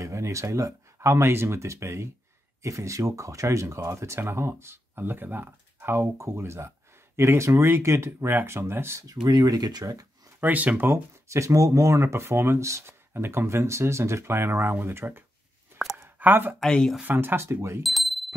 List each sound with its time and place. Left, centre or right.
0.0 s speech: right
9.0 s speech: right
10.4 s speech: right
11.2 s speech: right
13.1 s speech: right
15.7 s a sound: right
16.2 s speech: right
16.5 s speech: centre
17.0 s speech: right
17.8 s a sound: centre